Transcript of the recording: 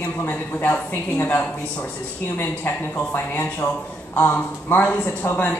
Implemented without thinking about resources, human, technical, financial. Marilize Tobon